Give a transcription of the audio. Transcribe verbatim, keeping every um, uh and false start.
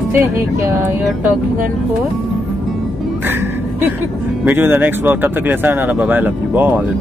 हैं क्या? You are talking on phone. Meet you in the next vlog. तब तक के लिए sayonara, bye bye, love you all.